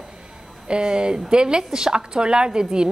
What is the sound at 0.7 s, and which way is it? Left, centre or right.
A woman's voice, right.